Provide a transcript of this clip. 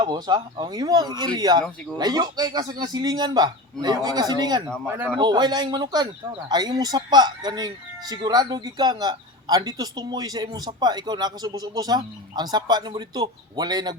Boss ha, ang imo ang area, No, siguro. layo kay ka sa nga silingan ba? Layo kay ka silingan. Tama ka. Oh, way laing manukan. Ay imong sapa kaning sigurado gid ka nga andito tumoy sa imong sapa, ikaw nakasubos-ubos ha. Ang sapa nimo dito walay nag.